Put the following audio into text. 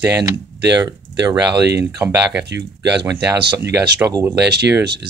Their rally and come back after you guys went down is something you guys struggled with last year. Is